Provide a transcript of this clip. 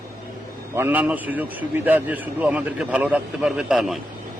অন্যান্য সুযোগ সুবিধা যে শুধু আমাদেরকে ভালো রাখতে পারবে তা নয়।